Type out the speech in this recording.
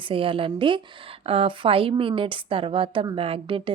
చేసేయాలండి. 5 minutes తర్వాత magnet.